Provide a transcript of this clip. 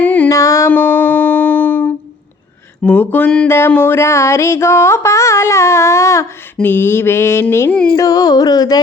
అన్నాము. ముకుంద మురారి గోపాల నీవే నిండు.